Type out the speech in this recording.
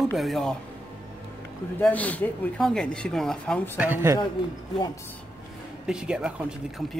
Where we are. Because we're down in the dip, we can't get any signal on our phone, so we want this to get back onto the computer.